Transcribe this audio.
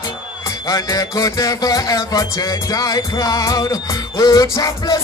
And they could never ever take thy crown. Oh, Jah bless.